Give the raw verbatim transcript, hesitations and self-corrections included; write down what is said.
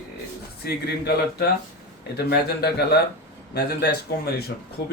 Sea green কালারটা, এটা magenta colour, magenta ash combination, খুবই।